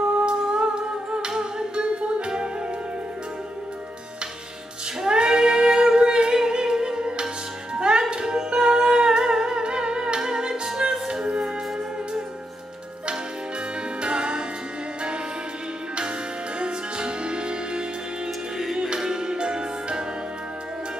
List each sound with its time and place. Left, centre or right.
0.1 s humming: right
1.8 s music: right
5.0 s female singing: right
6.3 s music: right
14.0 s music: right
16.5 s music: right
18.9 s music: right